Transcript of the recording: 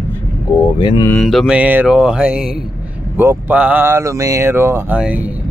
Govind marrow high, Gopal marrow high.